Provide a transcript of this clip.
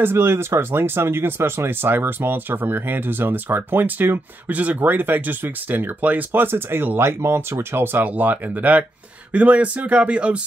Ability of this card is Link Summon. You can special summon a Cyberse monster from your hand to zone this card points to, which is a great effect just to extend your plays. Plus, it's a light monster, which helps out a lot in the deck. We then play a single copy of